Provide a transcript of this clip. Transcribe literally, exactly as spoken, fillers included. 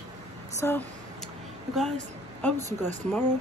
So, you guys, I will see you guys tomorrow.